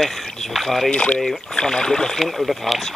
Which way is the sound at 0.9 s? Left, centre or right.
Left.